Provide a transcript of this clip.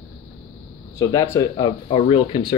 So that's a real concern.